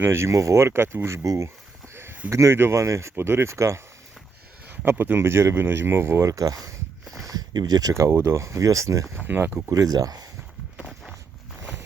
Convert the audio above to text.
No, zimowo orka tu już bōł gnojdowany w podorywka, a potym bydzie robiōno zimowo orka i bydzie czekało do wiosny na kukurydza.